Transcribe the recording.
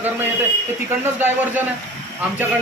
येते, ते तिकडनंच डायव्हर्जन आहे आमच्याकडे.